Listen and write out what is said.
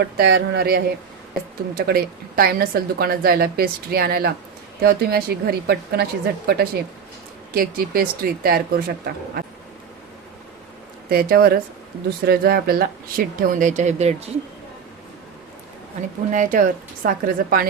तयार होणारी आहे. तुमच्याकडे टाईम नसेल दुकानात जायला पेस्ट्री आणायला, तेव्हा तुम्ही अशी घरी पटकन अशी झटपट अशी केकची पेस्ट्री तयार करू शकता. त्याच्यावरच दुसरं जो आहे आपल्याला शीट ठेवून द्यायची आहे ब्रेडची आणि पुन्हा याच्यावर साखरेचं पाणी.